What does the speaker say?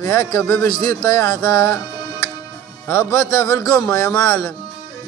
هكا باب جديد طيحتها هبطها في القمة يا معلم.